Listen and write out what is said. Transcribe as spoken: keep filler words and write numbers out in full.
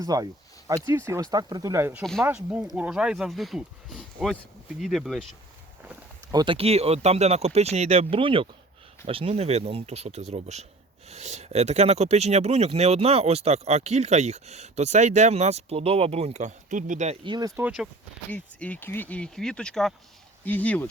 А ці всі ось так притуляю, щоб наш був урожай завжди тут. Ось підійди ближче. Отакі, от там, де накопичення йде бруньок, бач, ну не видно, ну то що ти зробиш? Е, Таке накопичення бруньок, не одна ось так, а кілька їх, то це йде в нас плодова брунька. Тут буде і листочок, і, і, кві, і квіточка, і гілочка.